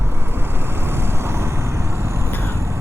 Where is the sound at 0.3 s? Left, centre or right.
Right.